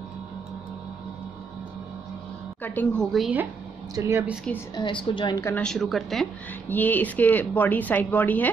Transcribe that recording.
Cutting हो गई है। चलिए अब इसको ज्वाइन करना शुरू करते हैं। ये इसके body, side body है।